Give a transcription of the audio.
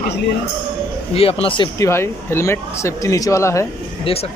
किस लिए है? ये अपना सेफ्टी भाई, हेलमेट सेफ्टी नीचे वाला है, देख सकते।